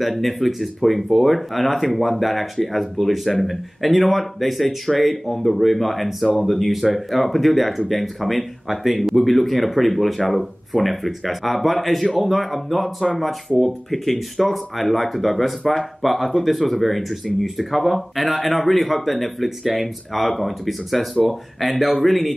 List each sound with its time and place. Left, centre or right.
0.0 s speech: centre